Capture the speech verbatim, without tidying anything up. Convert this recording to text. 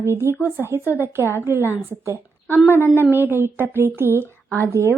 ವಿಧಿಗೂ ಸಹಿಸೋದಕ್ಕೆ ಆಗಲಿಲ್ಲ ಅನಿಸುತ್ತೆ. ಅಮ್ಮ ನನ್ನ ಮೇಲೆ ಇಟ್ಟ ಪ್ರೀತಿ ಆ ದೇವ.